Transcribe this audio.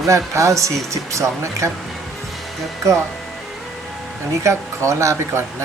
ลาดพร้าว 42 นะครับ แล้วก็ อันนี้ก็ขอลาไปก่อนนะ